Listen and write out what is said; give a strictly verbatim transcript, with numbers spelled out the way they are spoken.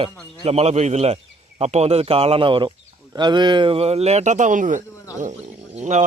இல்லை மழை பெய்யுதுல்ல, அப்போ வந்து அது காளானா வரும். அது லேட்டாக தான் வந்தது.